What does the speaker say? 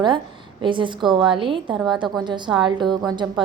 కూడా వేసేసుకోవాలి. తర్వాత కొంచెం సాల్ట్, కొంచెం.